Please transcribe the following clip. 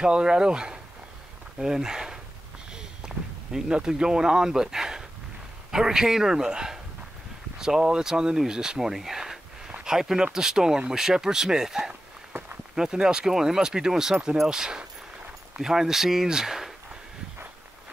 Colorado, and ain't nothing going on but Hurricane Irma. That's all that's on the news this morning. Hyping up the storm with Shepard Smith. Nothing else going. They must be doing something else behind the scenes.